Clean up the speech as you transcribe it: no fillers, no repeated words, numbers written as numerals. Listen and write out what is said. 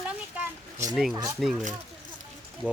นิ่งฮะนิ่งเลย